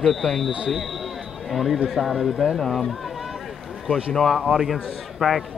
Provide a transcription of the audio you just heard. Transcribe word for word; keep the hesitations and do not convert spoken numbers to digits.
Good thing to see on either side of the bend. Um, of course, you know our audience back.